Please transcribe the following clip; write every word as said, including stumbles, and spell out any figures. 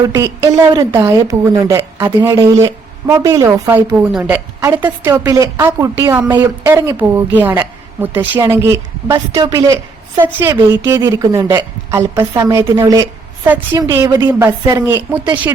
കുട്ടി എല്ലാവരും താഴെ പോകുന്നുണ്ട്. അതിനിടയിൽ മൊബൈൽ ഓഫായി പോകുന്നുണ്ട്. അടുത്ത സ്റ്റോപ്പില് ആ കുട്ടിയും അമ്മയും ഇറങ്ങി പോവുകയാണ്. മുത്തശ്ശിയാണെങ്കിൽ ബസ് സ്റ്റോപ്പില് സച്ചിയെ വെയിറ്റ് ചെയ്തിരിക്കുന്നുണ്ട്. അല്പസമയത്തിനുള്ളിൽ സച്ചിയും രേവതിയും ബസ് ഇറങ്ങി മുത്തശ്ശി.